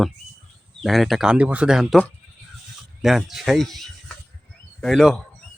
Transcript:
দেখেন একটা কান্দি পড়ছে, দেখেন তো, দেখেন সেই হইলো।